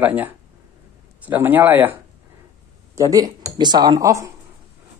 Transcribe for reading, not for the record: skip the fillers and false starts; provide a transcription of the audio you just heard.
Sudah menyala ya. Jadi bisa on off.